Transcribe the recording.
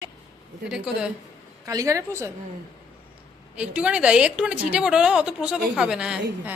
এটা কোথায়? কালীঘাটের প্রসাদ? একটুখানি দাও, একটুখানি ছিটে পড়ো, অত প্রসাদও খাবে না। হ্যাঁ।